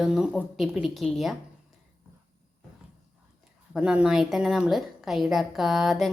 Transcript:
ഒന്നും ഒട്ടിപ്പിടിക്കില്ല. അപ്പം നന്നായി തന്നെ നമ്മൾ കൈയിടാക്കാതെ.